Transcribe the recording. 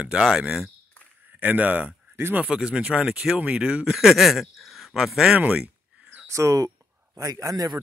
Die, man. And these motherfuckers been trying to kill me, dude. My family. So, like, I never